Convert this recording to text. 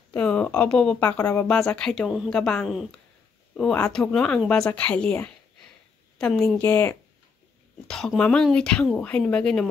To obo bo pakora bo baja khai tongo hwnkhe ba ang o athukno ang baja khailiya. Tamni hinkhe thok mamang wngwi thango, haini bagwi no.